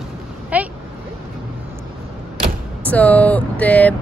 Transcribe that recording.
Hey! So the